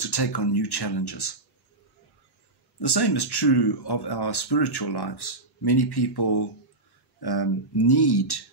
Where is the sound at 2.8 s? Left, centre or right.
Left.